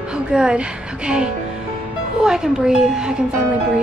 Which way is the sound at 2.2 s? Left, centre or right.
Centre.